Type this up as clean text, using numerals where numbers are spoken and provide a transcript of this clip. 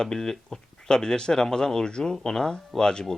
tutabilirse Ramazan orucu ona vacip olur.